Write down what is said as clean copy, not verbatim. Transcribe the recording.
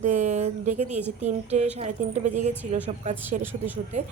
ডেকে দিয়েছি। 3টে 3:30 বেজে গেছিলো সব কাজ সেরে শুতে শুতে।